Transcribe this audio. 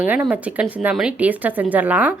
நம்ம சிக்கன் சிந்தாமணி டேஸ்ட்டாக செஞ்சிடலாம்.